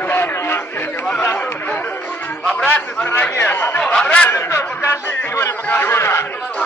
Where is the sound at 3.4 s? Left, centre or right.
Left.